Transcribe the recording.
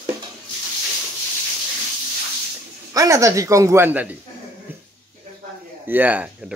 Mana tadi Khong Guan tadi? Ya, ke.